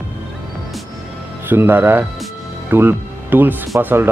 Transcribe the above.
सुन्धारा tools पसल।